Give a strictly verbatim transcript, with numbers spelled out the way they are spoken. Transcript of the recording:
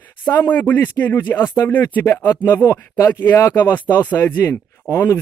Самые близкие люди оставляют тебя одного, как Иаков остался один. Он.